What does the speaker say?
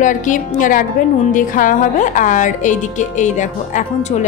আর কি রাখবে, নুন দিয়ে খাওয়া হবে। আর এইদিকে এই দেখো এখন চলে